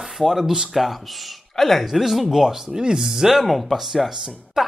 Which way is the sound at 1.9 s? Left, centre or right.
Centre.